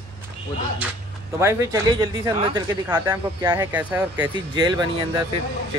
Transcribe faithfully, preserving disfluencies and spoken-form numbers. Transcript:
वो देखिए। तो भाई फिर चलिए जल्दी से अंदर चल के दिखाते हैं आपको क्या है, कैसा है और कैसी जेल बनी है अंदर। फिर।